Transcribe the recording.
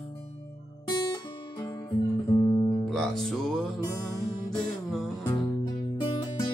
Lá, sou Orlando.